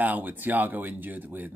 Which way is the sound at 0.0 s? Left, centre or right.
Right.